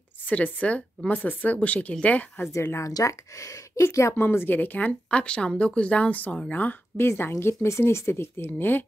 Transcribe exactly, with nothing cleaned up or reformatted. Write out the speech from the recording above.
Sırası, masası bu şekilde hazırlanacak. İlk yapmamız gereken akşam dokuzdan sonra bizden gitmesini istediklerini